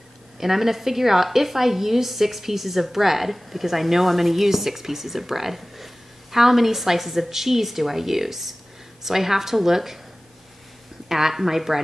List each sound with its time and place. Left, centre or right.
0.4 s a woman's voice: centre
11.1 s a woman's voice: centre